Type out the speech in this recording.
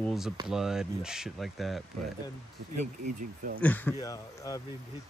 Pools of blood and shit like that. But And the pink aging film. Yeah, I mean, he.